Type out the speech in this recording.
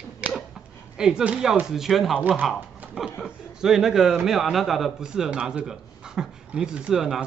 哎，这是钥匙圈，好不好？所以那个没有阿娜达的不适合拿这个，你只适合拿。